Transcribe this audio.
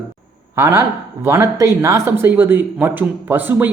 ஆனால் வனத்தை நாசம் செய்வது மற்றும் பசுமை